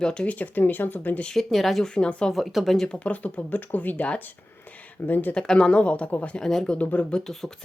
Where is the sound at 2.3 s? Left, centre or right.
Centre.